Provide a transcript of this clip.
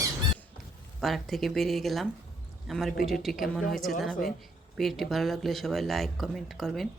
Park থেকে বেরিয়ে গেলাম। আমার ভিডিওটি কেমন হয়েছে জানাবেন। ভিডিওটি ভালো লাগলে সবাই লাইক কমেন্ট করবেন।